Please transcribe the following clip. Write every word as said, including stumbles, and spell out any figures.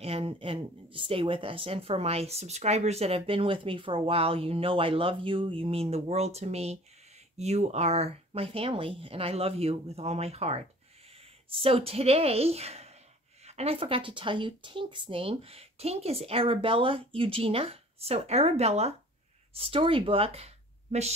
And, and stay with us. And for my subscribers that have been with me for a while, you know I love you. You mean the world to me. You are my family, and I love you with all my heart. So today, and I forgot to tell you Tink's name. Tink is Arabella Eugenia. So Arabella Storybook Michelle.